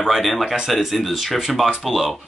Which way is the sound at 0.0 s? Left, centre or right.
Centre.